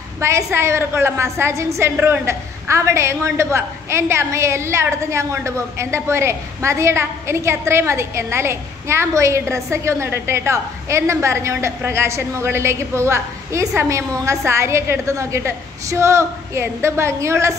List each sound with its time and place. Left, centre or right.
0.2 s a woman's voice: right